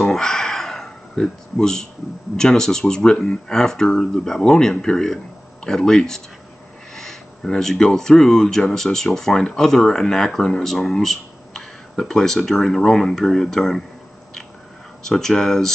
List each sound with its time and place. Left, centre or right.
0.0 s a sound: centre
2.3 s speech: centre
15.0 s speech: centre